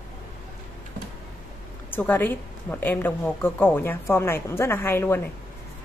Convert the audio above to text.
Sukarit, một em đồng hồ cơ cổ nha, form này cũng rất là hay luôn này.